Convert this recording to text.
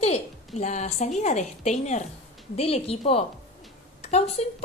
La salida de Steiner del equipo causó